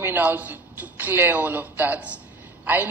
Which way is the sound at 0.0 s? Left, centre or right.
Right.